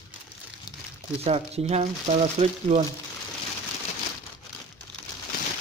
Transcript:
Củ sạc chính hãng Panasonic luôn.